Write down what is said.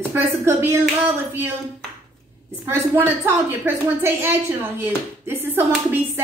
This person could be in love with you. This person want to talk to you. This person want to take action on you. This is someone could be